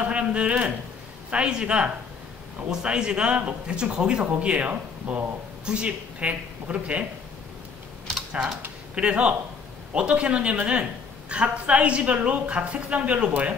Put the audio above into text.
사람들은 사이즈가, 옷 사이즈가 뭐 대충 거기서 거기에요. 뭐 90, 100, 뭐 그렇게. 자, 그래서 어떻게 해놓냐면은 각 사이즈별로, 각 색상별로 뭐예요?